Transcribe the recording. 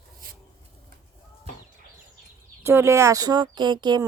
চলে আসো কে কে।